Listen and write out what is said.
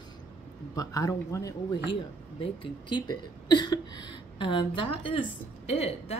But I don't want it over here. They can keep it. And that is it.